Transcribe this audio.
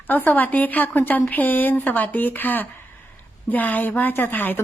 เอาสวัสดีค่ะ คุณจันเพนสวัสดีค่ะ ยายว่าจะถ่าย